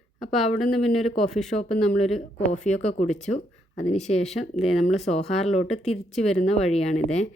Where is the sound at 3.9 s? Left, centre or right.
Left.